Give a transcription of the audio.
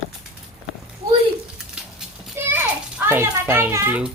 อุ้ย นี่ ใส่ซีอิ๊ว